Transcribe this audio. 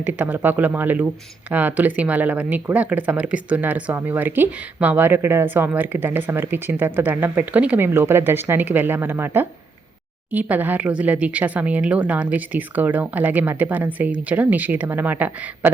తమలపాకుల మాలలు, తులసి మాలలు అవన్నీ కూడా అక్కడ సమర్పిస్తున్నారు స్వామివారికి. మా వారు అక్కడ స్వామివారికి దండ సమర్పించిన తర్వాత దండం పెట్టుకొని ఇక మేము లోపల దర్శనానికి వెళ్ళామన్నమాట. ఈ 16 రోజుల దీక్షా సమయంలో నాన్ వెజ్ తీసుకోవడం, అలాగే మద్యపానం సేవించడం నిషేధం అన్నమాట.